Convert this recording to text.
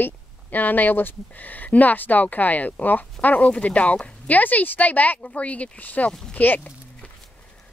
And I nailed this nice dog coyote. Well, I don't know if it's a dog. Jesse, stay back before you get yourself kicked.